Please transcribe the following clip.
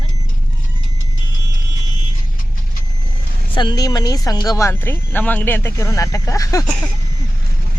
ಸಂಧಿ ಮನಿ ಸಂಗವ ಅಂತ್ರಿ ನಮ್ಮ ಅಂಗಡಿ ಅಂತ ಕಿರು ನಾಟಕ.